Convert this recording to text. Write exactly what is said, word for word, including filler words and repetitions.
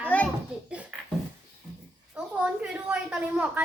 เฮ้ย ทุกคนช่วยด้วยตอนนี้หมอกใกล้